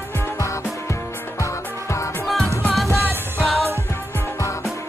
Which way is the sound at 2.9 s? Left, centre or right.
Right.